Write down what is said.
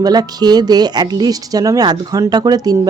বেলা খেয়ে দিয়ে অ্যাটলিস্ট যেন আমি আধ ঘন্টা করে 3।